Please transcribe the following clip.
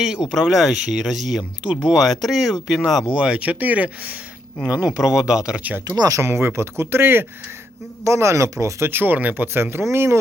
Управляючий роз'єм. Тут буває 3 піна, буває 4. Ну, провода торчать. У нашому випадку 3. Банально просто. Чорний по центру мінус.